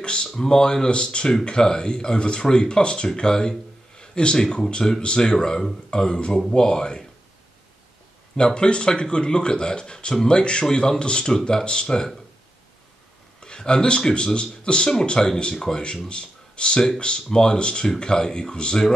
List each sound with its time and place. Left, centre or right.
0.0 s speech: left
0.8 s speech: left
8.4 s speech: left
13.4 s speech: left
14.1 s speech: left
15.1 s speech: centre